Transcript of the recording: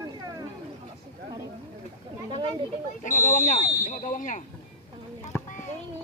Tengok gawangnya, tengok gawangnya.